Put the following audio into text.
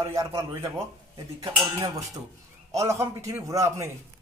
আৰু ইয়াৰ পৰা লৈ যাব এই বিখ্যাত অৰিজিনেল বস্তু। অল অসম পৃথিৱী ঘূৰা আপুনি।